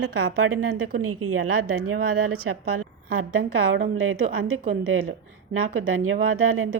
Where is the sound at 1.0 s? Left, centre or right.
Right.